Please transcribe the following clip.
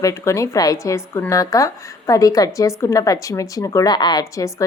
పెట్టుకొని ఫ్రై చేసుకున్నాక 10 కట్ చేసుకున్న పచ్చిమిర్చిని కూడా యాడ్ చేసుకొని.